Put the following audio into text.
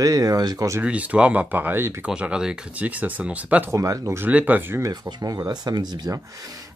Et quand j'ai lu l'histoire, bah pareil, et puis quand j'ai regardé les critiques, ça s'annonçait pas trop mal, donc je l'ai pas vu, mais franchement voilà, ça me dit bien.